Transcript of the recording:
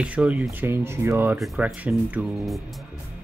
Make sure you change your retraction to